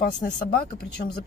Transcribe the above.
Опасная собака, причем.